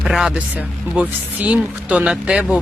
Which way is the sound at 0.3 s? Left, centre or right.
Right.